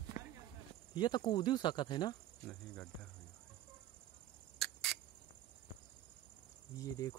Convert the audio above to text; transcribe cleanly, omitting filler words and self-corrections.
ये तो कूद ही सकत है ना? नहीं, गड्ढा है। ये देखो।